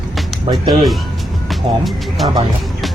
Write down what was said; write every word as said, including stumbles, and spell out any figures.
ใบเตย หอมห้าใบครับ